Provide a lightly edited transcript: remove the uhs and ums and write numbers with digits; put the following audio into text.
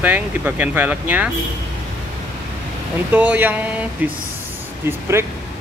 Tank di bagian velgnya. Untuk yang disc brake.